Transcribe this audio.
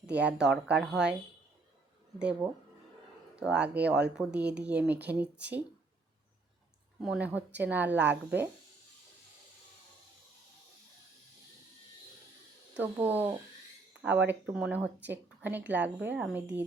দেওয়ার দরকার হয় দেব। তো আগে অল্প দিয়ে দিয়ে মেখে নিচ্ছি, মনে হচ্ছে না লাগবে, তবুও আবার একটু মনে হচ্ছে একটুখানি লাগবে, আমি দিয়ে।